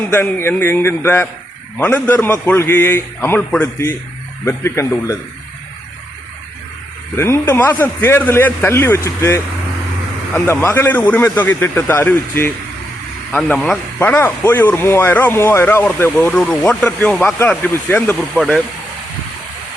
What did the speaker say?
என்கின்ற மனு தர்ம கொள்கையை அமல்படுத்தி வெற்றி கண்டு உள்ளது. 2 மாசம் தேர்தலே தள்ளி வச்சுட்டு அந்த மகளிர் உரிமை தொகை திட்டத்தை அறிவிச்சு அந்த பணம் போய் ஒரு 3000 3000 ஒரு ஓட்டத்தையும் வாக்காளர்ட்டையும் போய் சேர்ந்த பிற்பாடு.